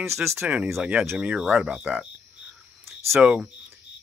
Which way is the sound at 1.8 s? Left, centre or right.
Right.